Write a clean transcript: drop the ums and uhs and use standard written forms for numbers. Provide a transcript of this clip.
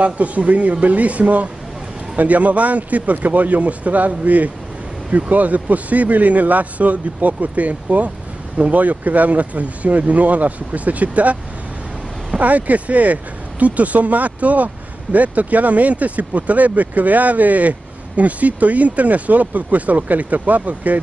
Altro souvenir bellissimo. Andiamo avanti perché voglio mostrarvi più cose possibili nel lasso di poco tempo. Non voglio creare una trasmissione di un'ora su questa città, anche se tutto sommato, detto chiaramente, si potrebbe creare un sito internet solo per questa località qua, perché